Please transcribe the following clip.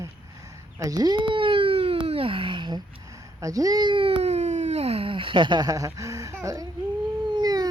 อายิ อายิ